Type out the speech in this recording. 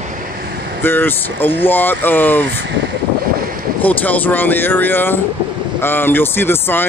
There's a lot of hotels around the area. You'll see the sign.